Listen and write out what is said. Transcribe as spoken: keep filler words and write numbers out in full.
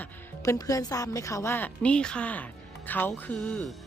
เพื่อนๆทราบไหมคะว่านี่ค่ะ เขาคือ